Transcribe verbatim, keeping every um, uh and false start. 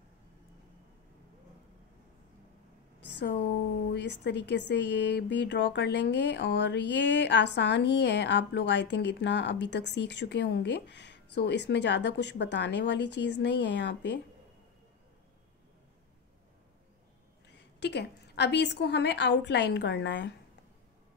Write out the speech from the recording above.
सो, इस तरीके से ये भी ड्रॉ कर लेंगे और ये आसान ही है, आप लोग I think इतना अभी तक सीख चुके होंगे। सो, इसमें ज़्यादा कुछ बताने वाली चीज़ नहीं है यहाँ पे, ठीक है। अभी इसको हमें आउटलाइन करना है।